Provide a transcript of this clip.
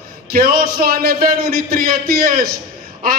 Και όσο ανεβαίνουν οι τριετίες,